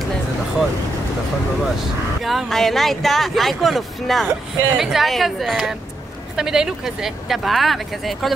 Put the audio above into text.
זה נכון, זה נכון ממש. עיינה הייתה אייקון אופנה. תמיד זה היה כזה, תמיד היינו כזה, דבה וכזה, כל.